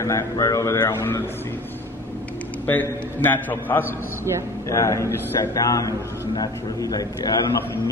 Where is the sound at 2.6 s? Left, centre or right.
Left.